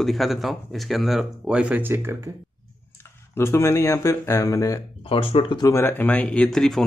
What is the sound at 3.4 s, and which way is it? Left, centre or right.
Speech, left.